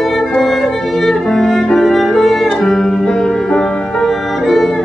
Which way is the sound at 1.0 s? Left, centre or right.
Centre.